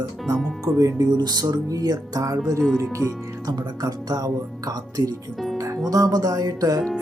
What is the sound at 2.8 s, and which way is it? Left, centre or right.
Speech, right.